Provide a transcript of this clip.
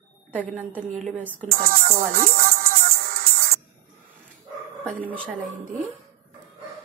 తగినంత నీళ్లు వేసుకుని కలుపుకోవాలి. 10 నిమిషాలు అయింది.